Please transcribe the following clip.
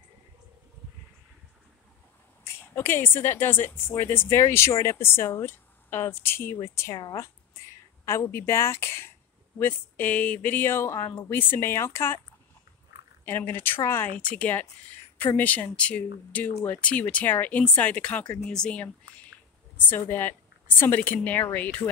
Okay, so that does it for this very short episode of Tea with Tara. I will be back with a video on Louisa May Alcott, and I'm going to try to get permission to do a Tea with Tara inside the Concord Museum so that somebody can narrate who